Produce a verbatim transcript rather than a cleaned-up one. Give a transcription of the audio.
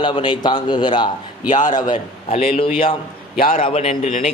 அவனை தாங்குகிறார். யார் அவன்? அல்லேலூயா. யார் அவன் என்று நினை.